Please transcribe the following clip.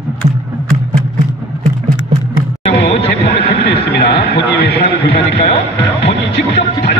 경우 재판매 금지됐습니다. 본인이 사용 불가니까요. 본인이 직접.